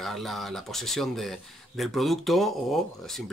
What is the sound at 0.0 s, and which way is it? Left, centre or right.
Speech, centre.